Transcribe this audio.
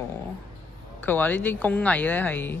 佢話呢啲工藝咧係。